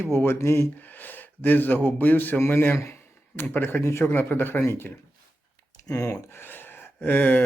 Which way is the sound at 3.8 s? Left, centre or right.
Left.